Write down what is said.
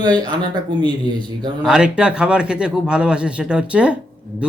আনাটা কমিয়ে দিয়েছি, কারণ আরেকটা খাবার খেতে খুব ভালোবাসেন, সেটা হচ্ছে।